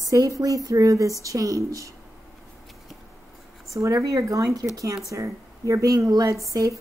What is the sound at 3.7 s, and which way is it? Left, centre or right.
A woman's voice, right.